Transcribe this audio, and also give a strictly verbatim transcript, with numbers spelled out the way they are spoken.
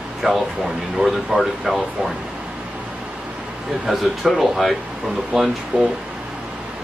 California, northern part of California. It has a total height from the plunge pool.